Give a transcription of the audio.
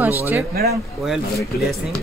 আসছে। Well blessing.